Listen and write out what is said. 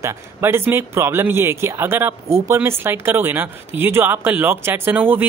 But इसमें एक problem ये है कि अगर आप ऊपर में स्लाइड करोगे ना तो ये जो आपका लॉक चैट्स है ना वो भी।